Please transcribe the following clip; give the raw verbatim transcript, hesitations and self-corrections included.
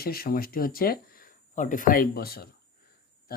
সমষ্টি হচ্ছে forty five বছর।